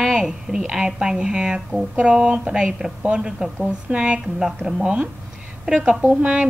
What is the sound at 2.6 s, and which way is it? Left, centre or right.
A woman's voice, centre.